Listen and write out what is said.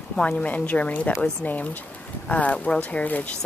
Monument in Germany that was named World Heritage.